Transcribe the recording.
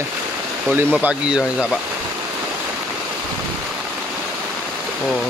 Pukul 5 pagi dah ni sahabat. Oh.